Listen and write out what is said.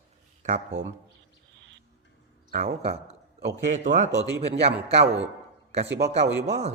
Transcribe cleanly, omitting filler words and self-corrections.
ครับผม เอาก็โอเคตัวที่เพิ่นย้ำเก้ากะสิบ่เก้าอยู่บ่